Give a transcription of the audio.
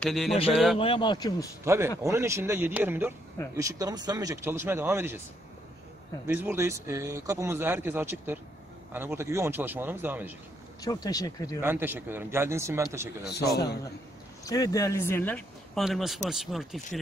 Başarılı olmaya mahkumuz. Tabii onun için de 7/24 ışıklarımız sönmeyecek. Çalışmaya devam edeceğiz. Evet. Biz buradayız. Kapımız da herkese açıktır. Hani buradaki yoğun çalışmalarımız devam edecek. Çok teşekkür ediyorum. Ben teşekkür ederim. Geldiğiniz için ben teşekkür ederim. Sağ olun. Evet değerli izleyenler, Bandırmaspor Sportifleri.